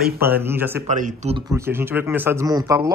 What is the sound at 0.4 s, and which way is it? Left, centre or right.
Speech, centre.